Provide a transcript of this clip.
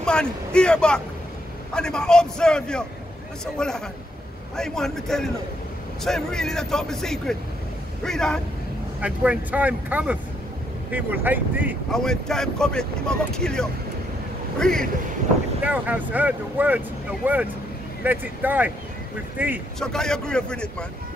Man hear back and him a observe you. I said, well, I want me telling you. So him really let out my secret. Read on. And when time cometh, he will hate thee. And when time cometh, he will go kill you. Read. If thou hast heard a word, let it die with thee. So go your grave with it, man.